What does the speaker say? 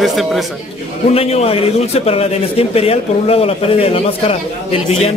Esta empresa. Un año agridulce para la dinastía imperial, por un lado la pérdida de la máscara del villano.